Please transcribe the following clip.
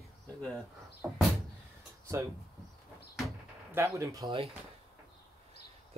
Right there. So that would imply